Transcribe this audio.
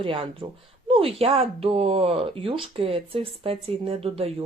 Коріандру. Ну, я до юшки цих спецій не додаю.